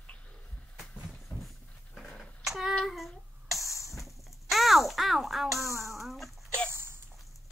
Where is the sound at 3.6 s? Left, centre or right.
Left.